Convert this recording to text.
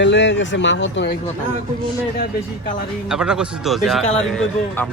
লয়ে গেছে মা হতো এই কথা। কইবো না, এটা বেশি কালারিং। ব্যাপারটা কইছি তো যে বেশি কালারিং কইবো।